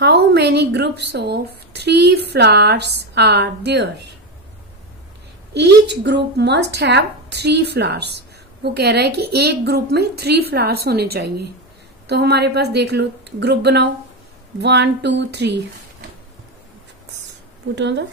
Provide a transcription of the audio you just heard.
How many groups of 3 flowers are there? Each group must have 3 flowers. वो कह रहा है कि एक ग्रुप में 3 फ्लावर्स होने चाहिए। तो हमारे पास देख लो, ग्रुप बनाओ 1 2 3, put on the